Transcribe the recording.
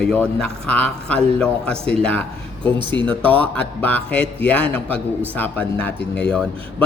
Ngayon, nakakaloka sila. Kung sino to at bakit, yan ang pag-uusapan natin ngayon.